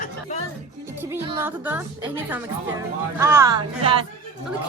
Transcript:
Ben 2026'da ehliyet almak istiyorum. Aa, güzel. Sana.